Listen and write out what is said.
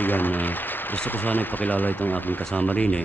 Gusto ko sana ipakilala itong aking kasama rin eh.